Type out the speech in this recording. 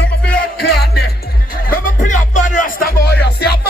Blood clot there. Let me play a bad Rasta boy. See a